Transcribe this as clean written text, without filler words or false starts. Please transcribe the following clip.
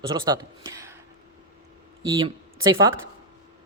Зростати. І цей факт.